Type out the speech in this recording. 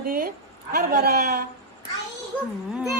हरभरा.